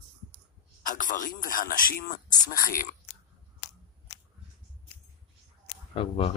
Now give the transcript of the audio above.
הגברים והנשים שמחים. הגברים.